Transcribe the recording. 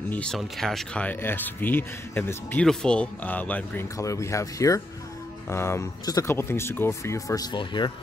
Nissan Qashqai SV and this beautiful lime green color we have here. Just a couple things to go over for you. First of all here,